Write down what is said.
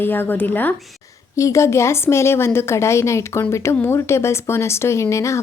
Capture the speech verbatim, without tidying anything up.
ಆಗೋದಿಲ್ಲ. ಈಗ ಗ್ಯಾಸ್ ಮೇಲೆ ಒಂದು ಕಡಾಯಿನ ಇಟ್ಕೊಂಡ್ಬಿಟ್ಟು ಮೂರು ಟೇಬಲ್ ಸ್ಪೂನಷ್ಟು ಎಣ್ಣೆನ.